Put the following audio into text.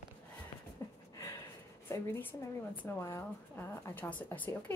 So I release him every once in a while. I toss it. I say, okay,